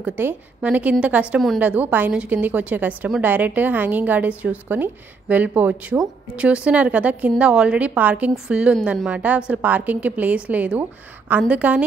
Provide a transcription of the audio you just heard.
దొరికితే మనకి ఇంత కష్టం ఉండదు, పైనుంచి కిందికి వచ్చే కష్టము. డైరెక్ట్గా హ్యాంగింగ్ గార్డెన్స్ చూసుకొని వెళ్ళిపోవచ్చు. చూస్తున్నారు కదా, కింద already parking full ఉందన్నమాట. అసలు పార్కింగ్కి ప్లేస్ లేదు. అందుకని.